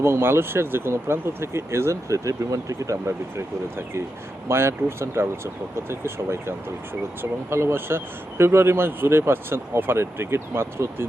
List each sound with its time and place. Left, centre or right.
0.0 s speech: right